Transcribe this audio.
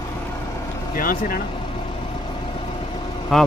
ध्यान से रहना। हाँ।